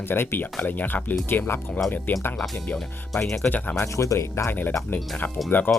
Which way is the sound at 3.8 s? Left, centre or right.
Left.